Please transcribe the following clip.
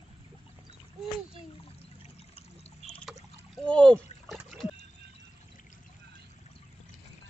ও।